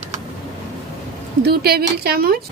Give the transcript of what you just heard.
2 table চামচ।